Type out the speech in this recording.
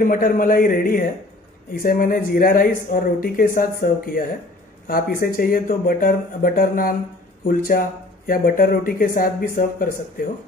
मटर मलाई रेडी है। इसे मैंने जीरा राइस और रोटी के साथ सर्व किया है। आप इसे चाहिए तो बटर नान, कुलचा या बटर रोटी के साथ भी सर्व कर सकते हो।